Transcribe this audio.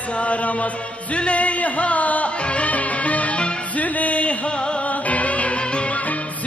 Saramaz. Züleyha, Züleyha.